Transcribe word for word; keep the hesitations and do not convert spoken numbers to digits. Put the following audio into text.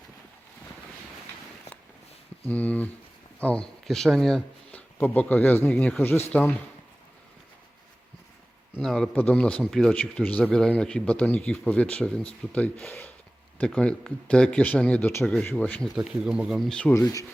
Mm, O, kieszenie po bokach, ja z nich nie korzystam. No ale podobno są piloci, którzy zabierają jakieś batoniki w powietrze, więc tutaj te, te kieszenie do czegoś właśnie takiego mogą mi służyć.